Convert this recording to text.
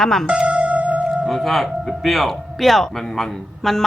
หม่ำ รสชาติเปรี้ยว เปรี้ยว มัน มัน